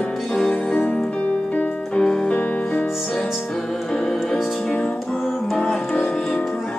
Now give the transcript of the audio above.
Been since first you were my honey.